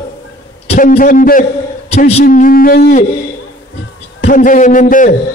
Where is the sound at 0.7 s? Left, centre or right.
Left.